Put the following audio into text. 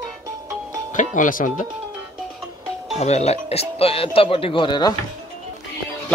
खै औँला समात्दा। अब यसलाई यस्तो यतापट्टि गरेर।